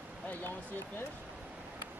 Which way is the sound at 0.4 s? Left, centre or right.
Left.